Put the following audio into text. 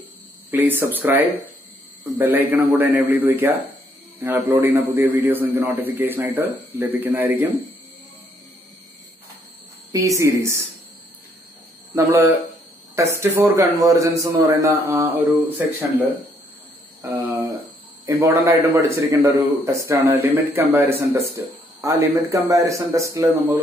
Please subscribe, ബെല്ലൈക്കണും കൂടെ enable ചെയ്ത് വയ്ക്കുക. ഞങ്ങൾ അപ്ലോഡ് ചെയ്യുന്ന പുതിയ വീഡിയോസ് നിങ്ങൾക്ക് നോട്ടിഫിക്കേഷൻ ആയിട്ട് ലഭിക്കുന്നതായിരിക്കും. പി സീരീസ് നമ്മൾ test four convergence എന്ന് പറയുന്ന ആ ഒരു സെക്ഷനിൽ ഇമ്പോർട്ടന്റ് ആയിട്ടും പഠിച്ചിരിക്കേണ്ട ഒരു ടെസ്റ്റാണ് limit comparison test. ആ ലിമിറ്റ് കമ്പാരിസൺ ടെസ്റ്റിൽ നമ്മൾ